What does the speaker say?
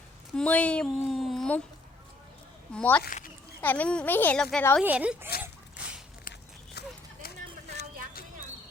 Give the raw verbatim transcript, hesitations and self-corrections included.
ไม่มมด แต่ไม่ไม่เห็นหรอกแต่เราเห็น แนะนำมะนาวยักษ์หรือยัง